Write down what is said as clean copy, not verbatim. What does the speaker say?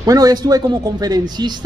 Bueno, hoy estuve como conferencista.